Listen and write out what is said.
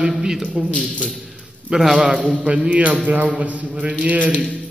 Allibito. Comunque, brava la compagnia, bravo Massimo Ranieri.